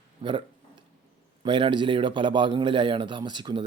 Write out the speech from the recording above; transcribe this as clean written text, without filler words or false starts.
ഇവർ വയനാട് ജില്ലയുടെ പല ഭാഗങ്ങളിലായാണ് താമസിക്കുന്നത്.